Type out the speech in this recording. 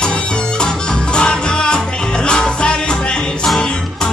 I know I can, I can say these things to you.